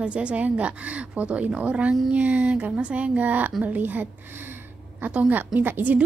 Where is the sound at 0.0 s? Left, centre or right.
Centre.